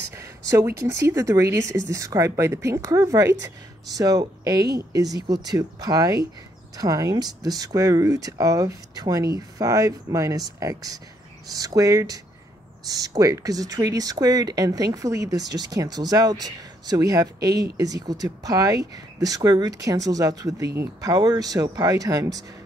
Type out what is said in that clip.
So we can see that the radius is described by the pink curve, right? So A is equal to pi times the square root of 25 minus x squared squared, because it's radius squared, and thankfully this just cancels out. So we have A is equal to pi, the square root cancels out with the power, so pi times